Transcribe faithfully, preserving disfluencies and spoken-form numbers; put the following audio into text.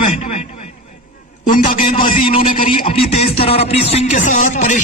में। उम्दा गेंदबाजी इन्होंने करी अपनी तेज तरार अपनी स्विंग के साथ। परेशान।